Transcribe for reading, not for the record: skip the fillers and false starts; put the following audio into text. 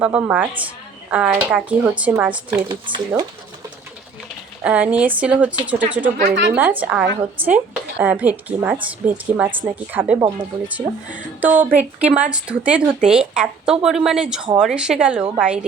বাবা মাছ, আর কাকি হচ্ছে মাছ ধুয়ে দিচ্ছিল। নিয়ে এসেছিলো হচ্ছে ছোটো ছোটো বরেলি মাছ আর হচ্ছে ভেটকি মাছ। ভেটকি মাছ নাকি খাবে বম্মা বলেছিল। তো ভেটকি মাছ ধুতে ধুতে এত পরিমাণে ঝড় এসে গেল বাইরে।